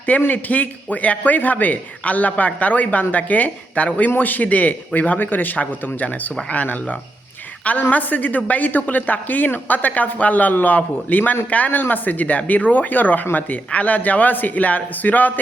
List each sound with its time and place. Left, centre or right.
0.3 s a man's voice: left